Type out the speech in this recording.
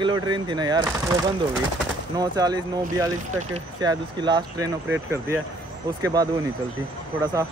Train थी ना यार, वो बंद हो गई। 9:40 9:42 तक शायद उसकी last train operate कर दी है, उसके बाद वो नहीं चलती। थोड़ा सा।